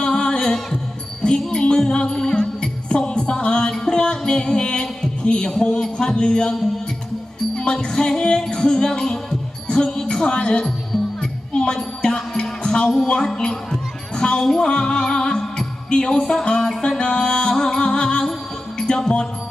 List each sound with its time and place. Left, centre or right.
0.0 s music: centre
5.5 s speech: left
7.5 s music: centre
8.4 s a woman's voice: centre
11.2 s music: centre
12.6 s a woman's voice: centre
14.4 s a woman's voice: centre
14.7 s music: left